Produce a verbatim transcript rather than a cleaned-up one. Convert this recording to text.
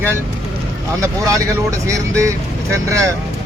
அந்த போராளிகளோடு சேர்ந்து சென்ற.